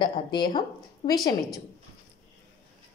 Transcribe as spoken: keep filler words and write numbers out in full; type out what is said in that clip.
അദ്ദേഹം വിഷമിച്ചു.